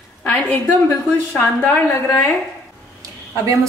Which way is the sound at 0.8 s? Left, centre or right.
Left.